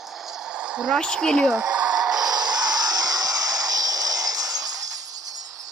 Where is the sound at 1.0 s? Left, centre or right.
Centre.